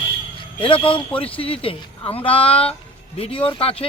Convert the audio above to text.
এরকম পরিস্থিতিতে আমরা বিডিওর কাছে।